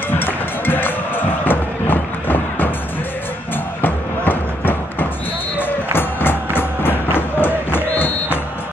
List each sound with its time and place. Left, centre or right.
0.1 s music: left
3.8 s a sound: left
5.6 s music: left